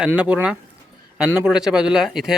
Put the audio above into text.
अन्नपूर्णाच्या बाजूला इथे.